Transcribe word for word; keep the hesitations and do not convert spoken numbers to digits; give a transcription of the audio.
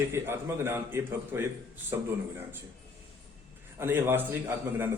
કે આત્મજ્ઞાન એ ફક્ત એક શબ્દોનું જ્ઞાન છે અને એ વાસ્તવિક આત્મજ્ઞાન.